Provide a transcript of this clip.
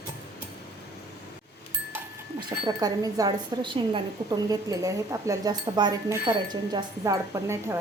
अशा प्रकारे मी जाडसर शेंगदाणे कुटून घेतलेले आहेत. आपल्याला जास्त बारीक नाही करायचे आणि जास्त जाड पण नाही ठेवायचे.